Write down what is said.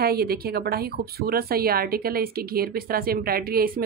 है। ये देखिएगा बड़ा ही खूबसूरत सा ये आर्टिकल है। इसके घेर पे इस तरह से एम्ब्रॉयडरी है, इसमें।